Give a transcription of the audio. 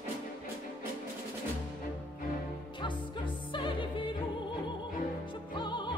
Qu'est-ce que c'est les vélos? Je